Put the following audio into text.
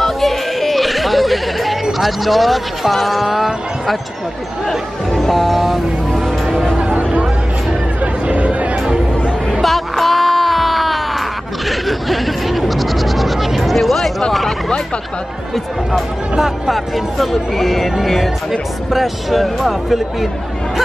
Ano pa? Ah, check natin. Pang... Pakpak! Hey, why pakpak? Why pakpak? It's pakpak in Philippine. It's expression wa Philippine.